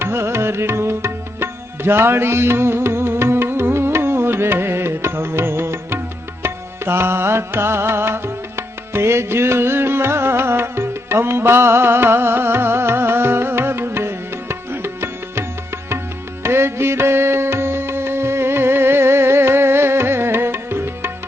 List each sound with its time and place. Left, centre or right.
0.0 s music: right